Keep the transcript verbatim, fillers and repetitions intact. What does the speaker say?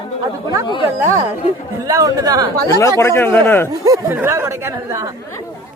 அது குணா குகைல்ல? எல்லாம் ஒண்ணுதான். எல்லாம் கொடைக்கானல் தானே? எல்லாம் கொடைக்கானல் தான்.